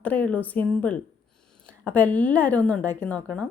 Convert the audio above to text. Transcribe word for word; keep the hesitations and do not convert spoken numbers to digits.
അത്രയേ ഉള്ളൂ, സിമ്പിൾ. അപ്പോൾ എല്ലാവരും ഒന്ന് ഉണ്ടാക്കി നോക്കണം.